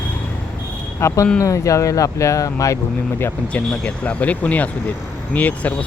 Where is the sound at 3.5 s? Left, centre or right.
Centre.